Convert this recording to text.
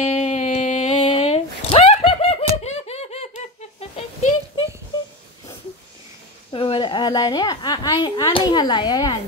હલાય ને, આ નહીં હલાય. અયાન.